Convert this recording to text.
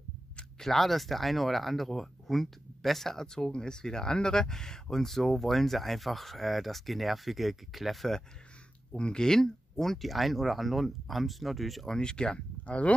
Klar, dass der eine oder andere Hund besser erzogen ist wie der andere und so wollen sie einfach das genervige Gekläffe umgehen und die einen oder anderen haben es natürlich auch nicht gern. Also.